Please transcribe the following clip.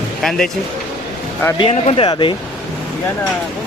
कांद्याची. बियाणं कोणतं आहे दादा हे? बियाणं.